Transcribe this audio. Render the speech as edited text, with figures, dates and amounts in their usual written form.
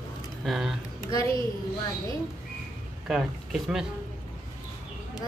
हाँ। गरी वाले। का किशमिश?